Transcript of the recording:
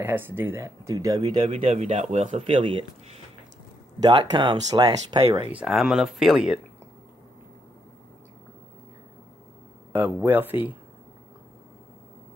Has to do that through www.wealthaffiliate.com/payraise. I'm an affiliate of Wealthy.